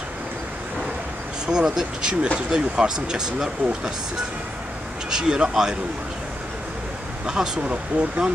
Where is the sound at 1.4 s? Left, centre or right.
Centre.